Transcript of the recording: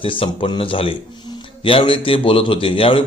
संपन्न झाले. यावेळी ते बोलत होते. यावेळी.